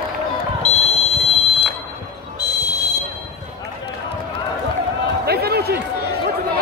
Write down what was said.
Dai, Fanucci!